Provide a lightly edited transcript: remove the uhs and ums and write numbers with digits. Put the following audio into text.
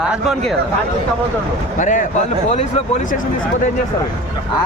రాజ్భవన్కే కదా. మరి వాళ్ళు పోలీసులు పోలీస్ స్టేషన్ తీసుకుపోతే ఏం చేస్తారు?